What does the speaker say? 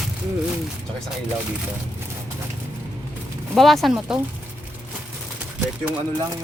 Tsaka isang ilaw dito. Bawasan mo to. Kahit yung ano lang,